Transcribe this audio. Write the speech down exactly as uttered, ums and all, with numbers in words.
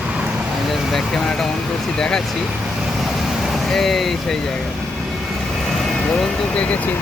আমি just back ক্যামেরাটা on করছি, দেখাচ্ছি। এই সেই জায়গা, বলুন তো কে কে চিনতে।